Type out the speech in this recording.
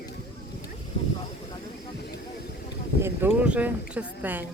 І дуже чистенько.